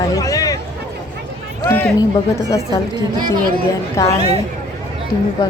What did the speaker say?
आहेत. आणि तुम्ही बघतच असाल की किती गर्दी आहे आणि काय आहे, तुम्ही बघा.